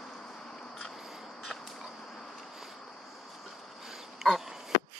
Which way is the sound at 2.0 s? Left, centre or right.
Centre.